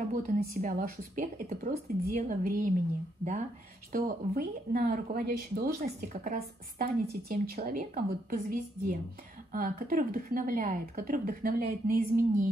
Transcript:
Работа на себя, ваш успех — это просто дело времени, да, что вы на руководящей должности как раз станете тем человеком вот по звезде, который вдохновляет на изменения.